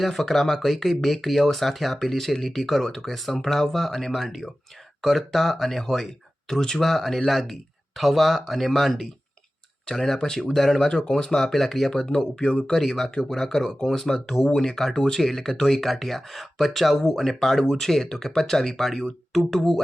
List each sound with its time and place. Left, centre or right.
0.0 s speech: centre
11.5 s speech: centre
11.9 s speech: left; by 16.9 s centre
16.9 s speech: centre